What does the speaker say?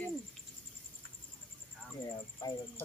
เนี่ยไป